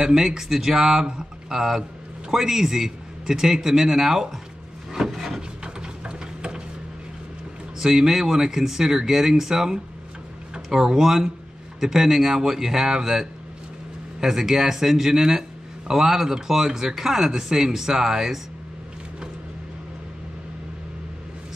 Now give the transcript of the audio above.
It makes the job quite easy to take them in and out. So you may want to consider getting some, or one, depending on what you have that has a gas engine in it. A lot of the plugs are kind of the same size.